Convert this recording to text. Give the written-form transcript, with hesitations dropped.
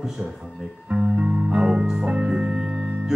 Zeggen, ik houd van jullie.